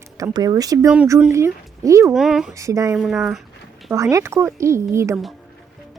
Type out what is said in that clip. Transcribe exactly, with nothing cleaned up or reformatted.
Там появився біом джунглів. І о, сідаємо на вагонетку і їдемо.